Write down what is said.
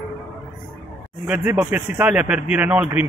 Un gazebo a Piazza Italia per dire no al Green.